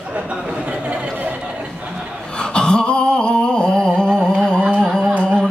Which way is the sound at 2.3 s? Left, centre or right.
Centre.